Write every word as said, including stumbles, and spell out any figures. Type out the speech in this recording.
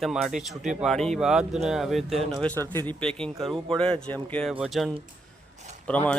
માટી છૂટી પાડી બાદ ને આવી રીતે નવેસરથી રીપેકિંગ કરવું પડે, જેમ કે વજન પ્રમાણે.